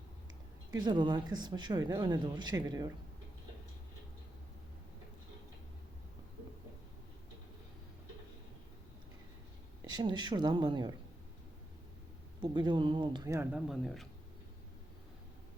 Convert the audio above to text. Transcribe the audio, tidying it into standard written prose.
Güzel olan kısmı şöyle öne doğru çeviriyorum. Şimdi şuradan banıyorum. Bu bloğun olduğu yerden banıyorum.